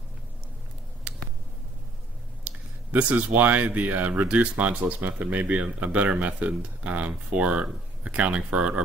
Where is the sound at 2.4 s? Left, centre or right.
Centre.